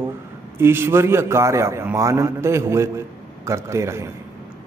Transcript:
ईश्वरीय कार्य मानते हुए करते रहें।